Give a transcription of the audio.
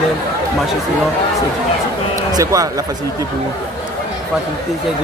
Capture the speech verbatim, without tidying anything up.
Marcher selon ses directives. C'est quoi la facilité pour vous? Facilité, c'est.